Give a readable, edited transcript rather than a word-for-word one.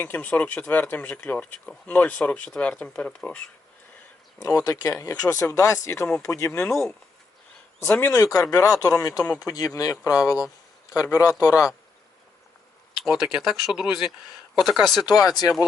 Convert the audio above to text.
44-м жикльорчиком. 0,44, перепрошую. Отаке. Якщо все вдасть і тому подібне. Ну, заміною карбюратором і тому подібне, як правило. Карбюратора. Отаке. Так що, друзі, отака ситуація була.